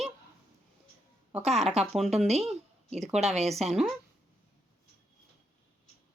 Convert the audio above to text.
ఒక అరకప్పు ఉంటుంది, ఇది కూడా వేసాను.